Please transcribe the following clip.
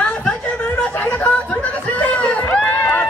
Thank you very much. ありがとう。取り任せ。